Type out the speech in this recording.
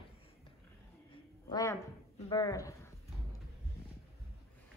Lamp, bird.